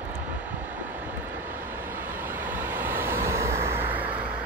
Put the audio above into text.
(no speech)